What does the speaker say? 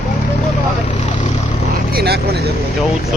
નાખવાની જરૂર. 1400.